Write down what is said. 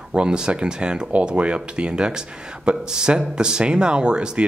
Run the seconds hand all the way up to the index, but set the same hour as the